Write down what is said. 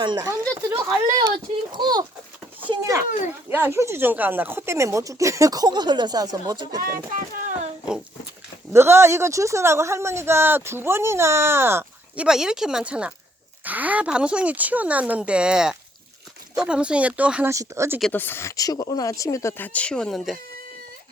먼저 들어갈래요. 지금 코. 신이야, 야, 휴지 좀 가나. 코 때문에 못 죽겠네. 코가 흘러서 못 죽겠다. 응. 너가 이거 주스라고 할머니가 두 번이나 이봐 이렇게 많잖아. 다 밤송이 치워놨는데 또 밤송이가 또 하나씩 어저께도 싹 치우고 오늘 아침에도 다 치웠는데.